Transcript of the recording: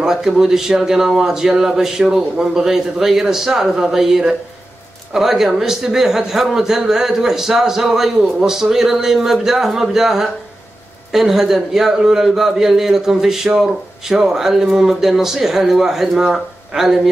ركبوا دش القنوات جلب الشرور، وان بغيت تغير السالفة غير رقم. استبيحة حرمة البيت وإحساس الغيور، والصغير اللي مبداه مبداها انهدم. يا أولو الألباب يلي لكم في الشور شور، علموا مبدأ النصيحة لواحد ما علم.